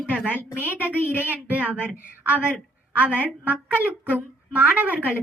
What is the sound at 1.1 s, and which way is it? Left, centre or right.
Child singing, right.